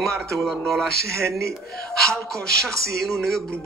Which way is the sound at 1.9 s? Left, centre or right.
Centre.